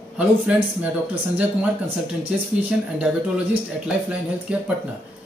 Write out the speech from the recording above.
Hello friends, मैं doctor Sanjay Kumar, consultant chest physician and diabetologist at Lifeline Health Care Patna.